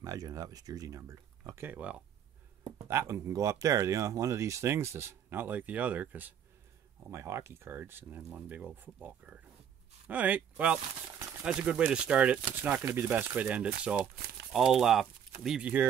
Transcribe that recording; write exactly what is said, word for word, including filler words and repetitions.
Imagine if that was jersey numbered. Okay, well, that one can go up there. You know, one of these things is not like the other, 'cause all my hockey cards and then one big old football card. All right, well, that's a good way to start it. It's not gonna be the best way to end it, so I'll uh, leave you here.